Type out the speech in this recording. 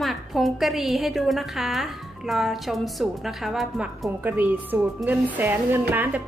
หมักผงกะหรี่ให้ดูนะคะ รอชมสูตรนะคะว่าหมักผงกะหรี่สูตรเงินแสนเงินล้านจะ